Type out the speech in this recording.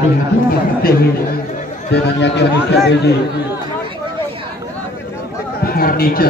हाथों बढ़ाते हुए देवनिया के अनिशा जी फर्नीचर।